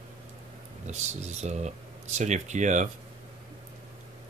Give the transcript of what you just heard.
This is the city of Kiev.